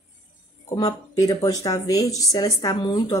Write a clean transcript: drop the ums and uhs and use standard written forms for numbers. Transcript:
Como a pera pode estar verde, se ela está muito